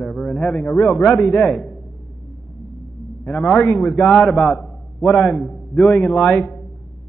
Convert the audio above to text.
And having a real grubby day. And I'm arguing with God about what I'm doing in life.